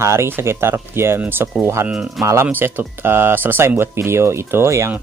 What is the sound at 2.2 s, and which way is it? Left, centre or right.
Speech, right.